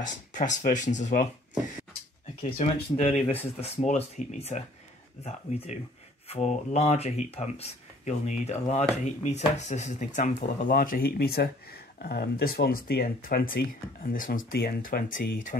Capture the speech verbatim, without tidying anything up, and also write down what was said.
Press versions as well. Okay, so I mentioned earlier this is the smallest heat meter that we do. For larger heat pumps, you'll need a larger heat meter. So this is an example of a larger heat meter. Um, this one's D N twenty and this one's D N twenty.